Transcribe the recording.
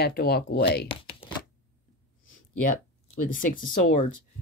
Have to walk away. Yep, with the Six of Swords.